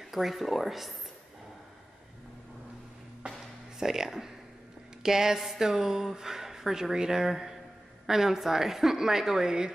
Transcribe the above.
Gray floors. So yeah, gas stove, refrigerator. I mean, I'm sorry, microwave.